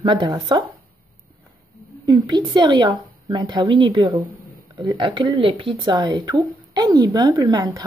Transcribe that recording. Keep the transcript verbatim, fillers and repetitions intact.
مدرسة. Une pizzeria معناتها وين يبيعوا الأكل، les pizzas et tout. Un immeuble معناتها.